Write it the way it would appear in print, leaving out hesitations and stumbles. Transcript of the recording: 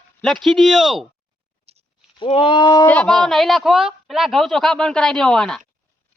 લખી દિયો. તે ભાવ નહીં લખો, પેલા ઘઉં ચોખા બંધ કરાવી દેવાના.